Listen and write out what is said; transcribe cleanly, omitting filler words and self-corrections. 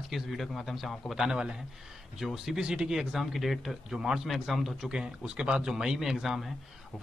आज की इस वीडियो के माध्यम से हम आपको बताने वाले हैं जो CPCT की एग्जाम की डेट, जो मार्च में एग्जाम हो चुके हैं, उसके बाद जो मई में एग्जाम है।